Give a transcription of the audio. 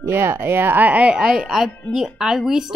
Yeah, I restarted.